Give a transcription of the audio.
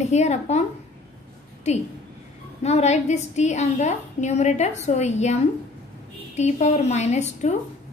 Here upon t. Now write this t on the numerator. So m t power minus 2.